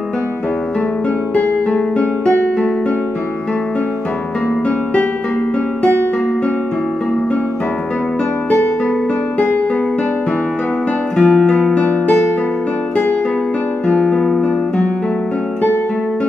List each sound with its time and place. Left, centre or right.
2.0 s music: left
11.3 s music: centre
13.8 s music: centre